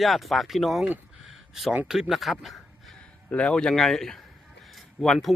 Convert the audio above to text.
ญาตฝากพี่น้อง สองคลิปนะครับ แล้วยังไง วันพรุ่ง